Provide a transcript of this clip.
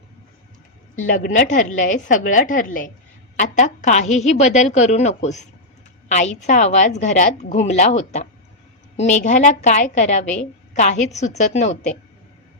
लग्न ठरलंय, सगळं ठरलंय, आता काहीही बदल करू नकोस. आईचा आवाज घरात घुमला होता. मेघाला काय करावे काहीच सुचत नव्हते.